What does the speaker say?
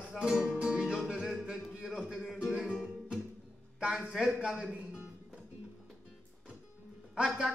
Y yo tenerte, quiero tenerte tan cerca de mí. Hasta